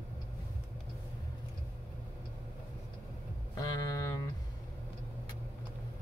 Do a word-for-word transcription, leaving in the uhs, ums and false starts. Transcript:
Um.